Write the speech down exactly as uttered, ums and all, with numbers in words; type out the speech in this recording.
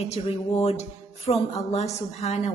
Reward from Allah subhanahu.